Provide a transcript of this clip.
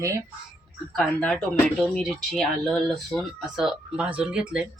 हे कांदा, टोमॅटो, मिरची, आलं, लसूण असं भाजून घेतलं आहे.